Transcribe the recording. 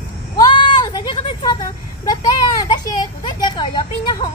Wow, sao chứ có tôi sao được là té à, ta sẽ cũng tới giờ rồi, giờ pin nhau.